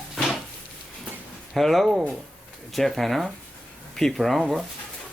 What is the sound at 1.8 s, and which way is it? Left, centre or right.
Speech, centre.